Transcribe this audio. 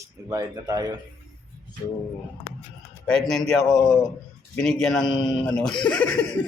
Nagbayad na tayo. So, kahit na hindi ako binigyan ng ano.